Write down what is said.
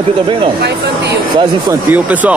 Também não? Faz infantil. Faz infantil, pessoal.